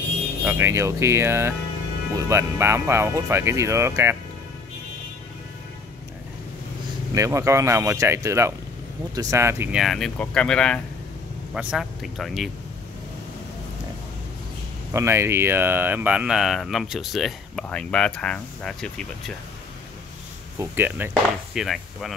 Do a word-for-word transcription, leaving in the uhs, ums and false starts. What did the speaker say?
Hoặc là nhiều khi bụi bẩn bám vào hút phải cái gì đó nó kẹt. Nếu mà các bác nào mà chạy tự động hút từ xa thì nhà nên có camera quan sát, thỉnh thoảng nhìn. Con này thì uh, em bán là năm triệu rưỡi, bảo hành ba tháng, giá chưa phí vận chuyển. Phụ kiện đấy, như này các bác.